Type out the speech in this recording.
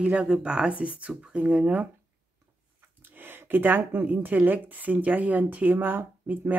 Basis zu bringen, ne? Gedanken, Intellekt sind ja hier ein Thema mit